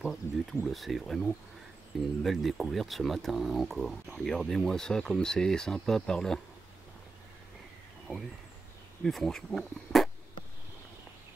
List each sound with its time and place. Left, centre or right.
0.0 s speech: centre
8.1 s speech: centre
9.0 s speech: centre